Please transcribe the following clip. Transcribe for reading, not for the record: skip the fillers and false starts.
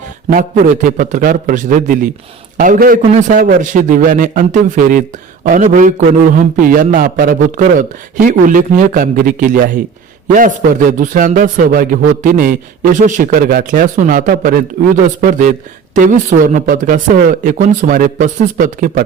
नागपूर येथे पत्रकार परिषदेत दिली. अवघ्या 19व्या वर्षी दिव्याने अंतिम फेरीत अनुभवी कोनूर हम्पी यांना पराभूत करत ही उल्लेखनीय कामगिरी केली आहे. या स्पर्धेत दुसऱ्यांदा सहभागी होत तिने यशोशिखर गाठले असून आतापर्यंत विविध स्पर्धेत 23 सुवर्ण पदकासह एकूण सुमारे 35 पदके.